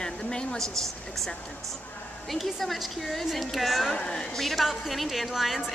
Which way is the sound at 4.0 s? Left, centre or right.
Centre.